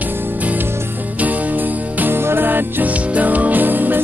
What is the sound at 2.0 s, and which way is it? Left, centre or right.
Music, right.